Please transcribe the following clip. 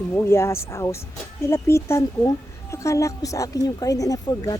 Sibuyas, ahos. Nilapitan ko. Akala ko sa akin yung kain and I forgot.